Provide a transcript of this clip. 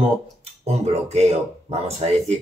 Un bloqueo, vamos a decir.